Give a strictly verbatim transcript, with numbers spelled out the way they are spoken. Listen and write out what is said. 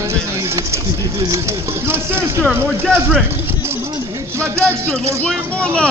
To my sinister, Lord Desrick. To my dexter, Lord William Morlock.